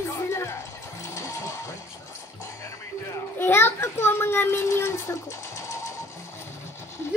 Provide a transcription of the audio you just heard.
Sila. I-help ako ang mga minions ako.